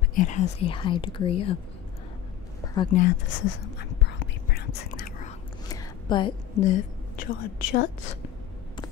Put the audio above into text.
It has a high degree of prognathism. I'm probably pronouncing that wrong. But the jaw juts.